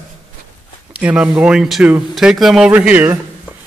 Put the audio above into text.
And I'm going to take them over here.